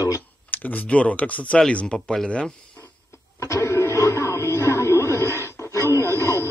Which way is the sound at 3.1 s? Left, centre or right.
Left.